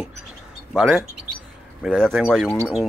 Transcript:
¿Vale? Mira, ya tengo ahí un